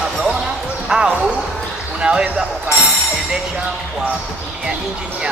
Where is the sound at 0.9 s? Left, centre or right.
Centre.